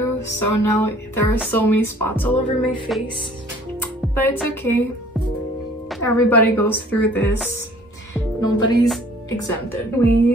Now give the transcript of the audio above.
So now there are so many spots all over my face, but it's okay. Everybody goes through this. Nobody's exempted.